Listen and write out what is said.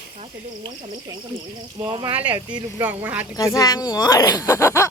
ขาสะดุ้งม้วนค่ะมันแข็งก็หมุนเลย หมอมาแล้วตีลูกน้องมาหา กระสร้างหมอ